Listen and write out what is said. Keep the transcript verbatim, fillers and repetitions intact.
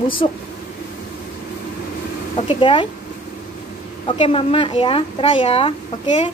Busuk. Oke guys. Oke mama ya, try ya. Oke.